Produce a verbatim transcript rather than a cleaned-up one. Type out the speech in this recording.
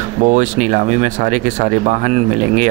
वो इस नीलामी में सारे के सारे वाहन मिलेंगे।